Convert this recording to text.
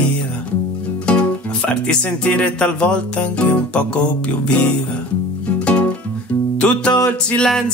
A farti sentire talvolta anche un poco più viva. Tutto il silenzio.